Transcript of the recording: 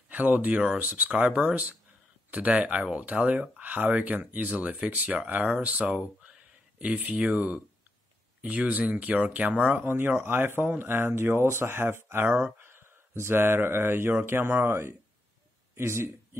Hello dear subscribers, today I will tell you how you can easily fix your error. So if you using your camera on your iPhone and you also have error that your camera is